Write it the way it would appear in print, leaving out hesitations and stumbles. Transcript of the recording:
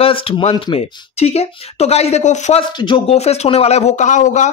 अगस्त month में, ठीक है। तो गाइस देखो, फर्स्ट जो गोफेस्ट होने वाला है वो कहां होगा?